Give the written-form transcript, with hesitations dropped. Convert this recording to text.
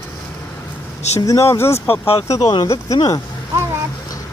Şimdi ne yapacağız? Parkta da oynadık, değil mi? Evet.